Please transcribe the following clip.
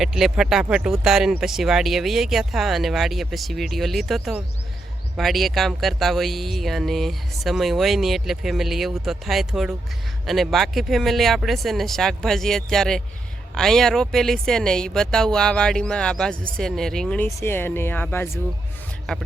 એટલે ફટાફટ ઉતારીને પછી વાડીએ વહી ગયા હતા અને વાડીએ પછી વિડીયો લીધો હતો. વાડીએ કામ કરતા હોય અને સમય હોય નહીં એટલે ફેમિલી એવું તો થાય થોડુંક. અને બાકી ફેમિલી આપણે છે ને શાકભાજી અત્યારે અહીંયા રોપેલી છે ને એ બતાવું. આ વાડીમાં આ બાજુ છે ને રીંગણી છે અને આ બાજુ આપણે.